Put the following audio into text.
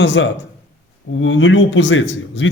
Назад, у нульову позицію. Звідти.